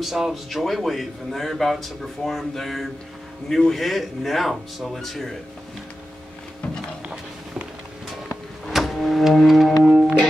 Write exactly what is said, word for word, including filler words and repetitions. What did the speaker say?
Themselves Joywave, and they're about to perform their new hit now, so let's hear it.